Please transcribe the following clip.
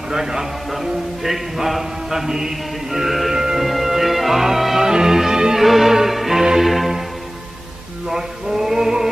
Ragazza, che pazza, amici miei, che pazza, amici miei. Lasciò.